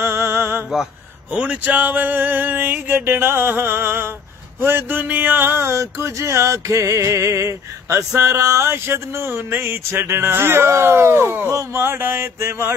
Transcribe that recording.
वाह। हुण चावल नहीं गड्ढना, ओए दुनिया कुछ आखे, असां राशिद नूं नहीं छड्डना। जियो। ओ माड़ा ए ते माड़ा।